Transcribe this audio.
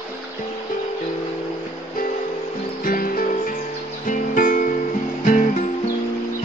(no speech)